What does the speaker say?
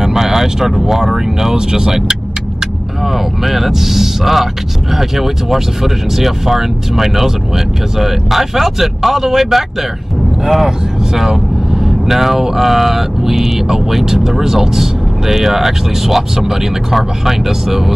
And my eyes started watering, nose just like, oh man, that sucked. I can't wait to watch the footage and see how far into my nose it went, because I felt it all the way back there. Oh, so now we await the results. They actually swapped somebody in the car behind us that was